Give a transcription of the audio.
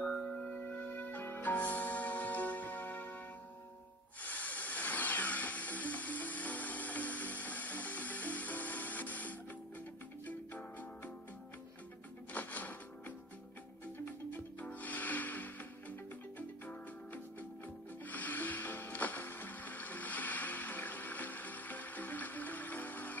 (no speech)